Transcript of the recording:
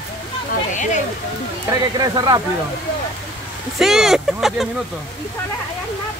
A ver. ¿Cree que crece rápido? Sí. En unos 10 minutos.